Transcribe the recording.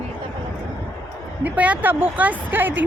Hindi pa yata bukas kay.